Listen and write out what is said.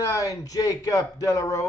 Jacob De La Rose.